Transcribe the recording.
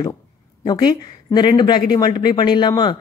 Okay, இந்த ரெண்டு ப்ராக்கெட்டையும் multiply பண்ணிடலாமா?